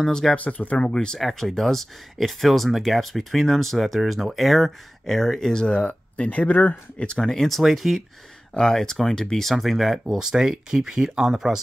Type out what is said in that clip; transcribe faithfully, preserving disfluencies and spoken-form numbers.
In those gaps. That's what thermal grease actually does. It fills in the gaps between them so that there is no air. Air is a inhibitor. It's going to insulate heat. Uh, it's going to be something that will stay, keep heat on the processor.